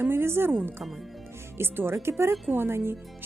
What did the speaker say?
Візерунками. Історики переконані,